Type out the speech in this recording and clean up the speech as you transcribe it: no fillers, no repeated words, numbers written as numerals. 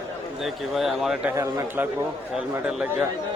দেখি ভাই, আমার একটা হেলমেট লাগবো, হেলমেটের লাগিয়া।